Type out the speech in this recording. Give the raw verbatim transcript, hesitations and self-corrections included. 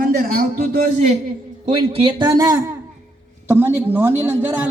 અંદર આવતું તો છે, કોઈને કહેતા ના, તો મને એક નોની લંગર.